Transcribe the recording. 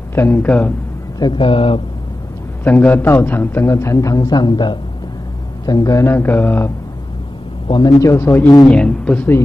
整个道场、整个禅堂上的整个那个，我们就说因缘，不是。